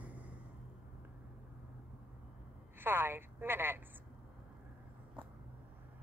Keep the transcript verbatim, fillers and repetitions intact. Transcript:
Five minutes.